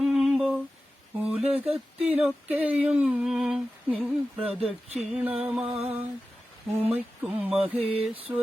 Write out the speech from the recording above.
ഉലകത്തിനൊക്കെയും നിൻ പ്രദക്ഷിണമായി ഉമയ്ക്കും മഹേശ്വര.